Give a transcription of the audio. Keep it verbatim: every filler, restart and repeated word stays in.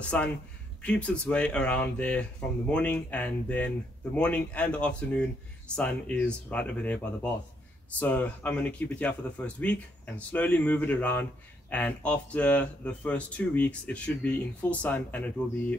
The sun creeps its way around there from the morning, and then the morning and the afternoon sun is right over there by the bath. So I'm gonna keep it here for the first week and slowly move it around, and after the first two weeks it should be in full sun and it will be